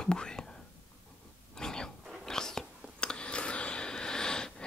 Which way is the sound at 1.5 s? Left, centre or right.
Centre.